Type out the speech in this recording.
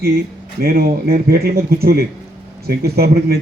నేను పీటల మీద కూర్చోలేదు. శంకుస్థాపనకి నేను.